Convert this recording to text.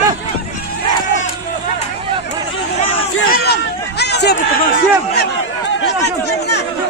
Siap, siap.